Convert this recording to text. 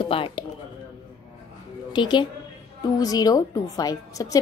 Part, ठीक है, 2025 सबसे।